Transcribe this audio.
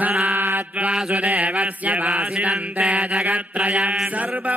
वासुदेवस्य वासिदन्ते जगत्त्रयम्। सर्व।